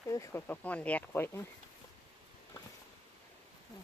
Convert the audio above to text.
เออข่อยก็ฮ้อนแดดข่อย